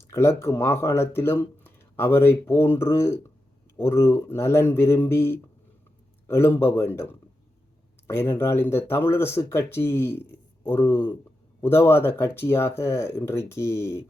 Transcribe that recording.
கிழக்கு மாகாணத்திலும் அவரை போன்று ஒரு நலன் விரும்பி எழும்ப வேண்டும். ஏனென்றால் இந்த தமிழரசு கட்சி ஒரு உதவாத கட்சியாக இன்றைக்கு.